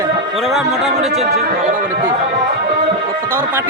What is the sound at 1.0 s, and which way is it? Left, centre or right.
Speech, right.